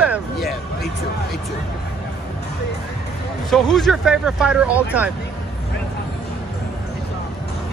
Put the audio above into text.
Them. Yeah, me too. Me too. So who's your favorite fighter all time?